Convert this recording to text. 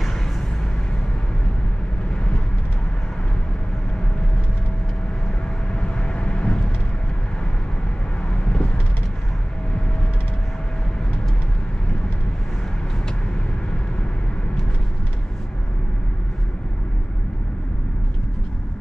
(no speech)